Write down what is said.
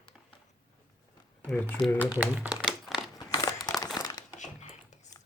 Evet, şöyle yapalım.